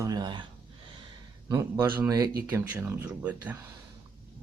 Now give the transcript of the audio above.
Ну, бажано яким чином зробити.